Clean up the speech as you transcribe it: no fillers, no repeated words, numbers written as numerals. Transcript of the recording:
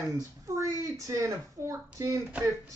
Free tin of 14, 15.